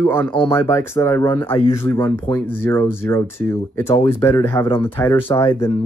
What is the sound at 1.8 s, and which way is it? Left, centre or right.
Speech, centre.